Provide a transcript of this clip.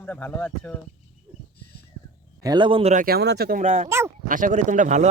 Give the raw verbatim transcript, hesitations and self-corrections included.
তোমরা ভালো আছো। হ্যালো বন্ধুরা, কেমন আছো তোমরা? আশা করি তোমরা ভালো।